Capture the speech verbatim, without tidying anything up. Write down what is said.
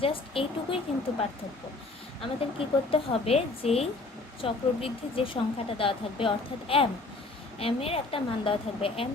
Just এইটুকুই কিন্তু পার্থক্য। আমাদের কি করতে হবে, যেই চক্রবৃদ্ধির যে সংখ্যাটা দেওয়া থাকবে, অর্থাৎ এম, এম এর একটা মান দেওয়া থাকবে, এম।